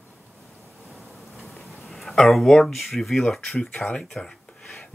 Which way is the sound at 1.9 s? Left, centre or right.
Centre.